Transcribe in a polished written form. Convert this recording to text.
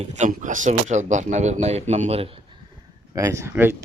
एकदम कसं बिठात भरणा बिरणा एक नंबर आहे. काय.